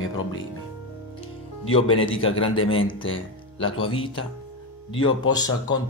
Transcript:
Miei problemi. Dio benedica grandemente la tua vita, Dio possa